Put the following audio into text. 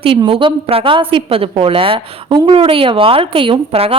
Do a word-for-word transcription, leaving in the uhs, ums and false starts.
முகம் பிரகாசிப்பது போல உங்களுடைய வாழ்க்கையும் பிரகா.